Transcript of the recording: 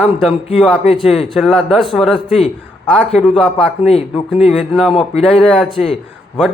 આમ ધમકીઓ આપે છે. છેલ્લા 10 વર્ષથી આ ખેડૂતો આ પાકની દુઃખની વેદનામાં પીડાઈ રહ્યા છે.